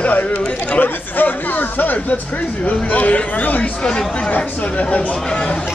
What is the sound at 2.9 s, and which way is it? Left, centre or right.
Speech, left.